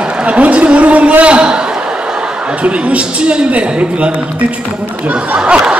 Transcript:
아, 뭔지도 모르고 온 거야? 아, 저는 이거 10주년인데. 아, 그렇구나. 입대 축하 파티인 줄 알았어요.